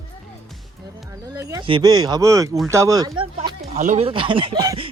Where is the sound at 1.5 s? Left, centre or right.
Centre.